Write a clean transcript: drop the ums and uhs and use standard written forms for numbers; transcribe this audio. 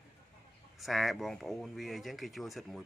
ខ្សែបងប្អូនវាអញ្ចឹងគេជួលសិតមួយ។